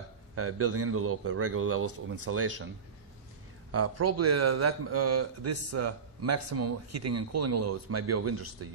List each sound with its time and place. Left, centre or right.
0.4 s a man's voice: right
3.7 s speech: right